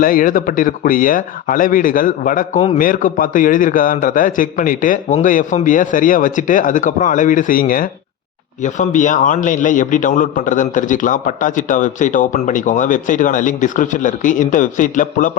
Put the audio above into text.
எழுதப்பட்டிருக்கக்கூடிய அளவீடுகள் வடக்கும் மேற்கு பார்த்து எழுதியிருக்கான்றதை செக் பண்ணிவிட்டு உங்கள் எஃப்எம்பியை சரியாக வச்சுட்டு அதுக்கப்புறம் அளவீடு செய்யுங்க. எஃப்எம்பியை ஆன்லைனில் எப்படி டவுன்லோட் பண்ணுறதுன்னு தெரிஞ்சுக்கலாம். பட்டாச்சிட்டா வெப்சைட்டை ஓப்பன் பண்ணிக்கோங்க. வெப்சைட்டுக்கான லிங்க் டிஸ்கிரிப்ஷனில் இருக்குது. இந்த வெப்சைட்டில்.